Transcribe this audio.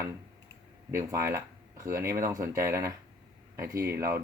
ดึงไฟล์ละ คืออันนี้ไม่ต้องสนใจแล้วนะ ไอ้ที่เรา